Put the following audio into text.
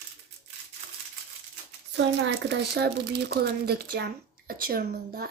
Sonra arkadaşlar bu büyük olanı dökeceğim. Açıyorum bunu da.